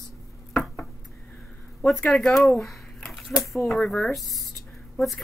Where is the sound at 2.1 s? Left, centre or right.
Centre.